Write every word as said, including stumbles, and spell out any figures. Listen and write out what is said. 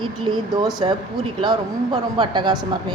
இட்லி, தோசை, பூரிக்கெலாம் ரொம்ப ரொம்ப அட்டகாசமாக இருக்கும்.